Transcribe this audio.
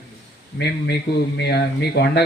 మేము మీకు అండగా.